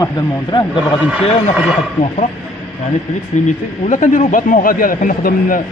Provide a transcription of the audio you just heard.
واحد ال mandrin. دابا غادي نمشيو ناخذ واحد point أخرى يعني في l'extrémité، ولا كنديروا battement radial كناخذها من.